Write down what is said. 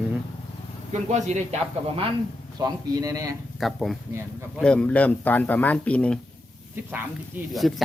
จนกว่าสิได้จับกับประมาณ2 ปีแน่ ครับผม ๆเนี่ยครับ เริ่มตอนประมาณปีหนึ่ง 13 14 เดือน 13